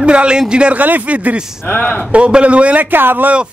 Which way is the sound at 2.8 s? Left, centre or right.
Right.